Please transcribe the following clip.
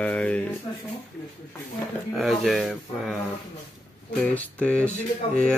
এই যে 23 23।